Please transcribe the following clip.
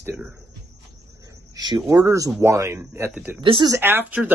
Dinner. She orders wine at the dinner. This is after the